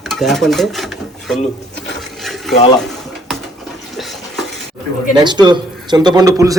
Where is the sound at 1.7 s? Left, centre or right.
Left.